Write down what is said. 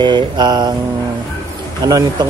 Ang ano nitong